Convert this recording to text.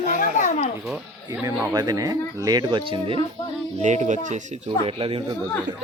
ఇగో ఈమె మా వదినే లేటుగా వచ్చింది. లేటుగా వచ్చేసి చూడు ఎట్లా తింటుందో చూడు.